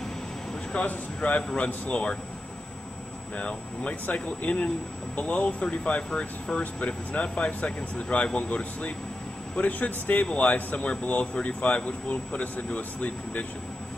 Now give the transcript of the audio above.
Which causes the drive to run slower. Now, we might cycle in and below 35 hertz first, but if it's not 5 seconds, the drive won't go to sleep. But it should stabilize somewhere below 35, which will put us into a sleep condition.